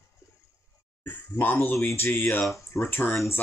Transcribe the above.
Mamaluigi returns.